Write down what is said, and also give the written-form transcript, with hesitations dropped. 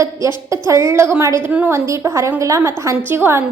ಎಷ್ಟು ತೆಳ್ಳಗೆ ಮಾಡಿದ್ರೂ ಒಂದೀಟು ಹರಿಯಂಗಿಲ್ಲ ಮತ್ತು ಹಂಚಿಗೂ.